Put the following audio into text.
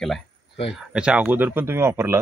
केलाय. होय. याच्या अगोदर पण तुम्ही वापरला.